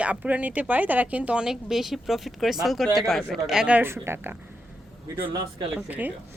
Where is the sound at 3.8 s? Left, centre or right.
Right.